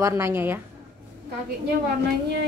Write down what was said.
Warnanya ya. Kakinya warnanya.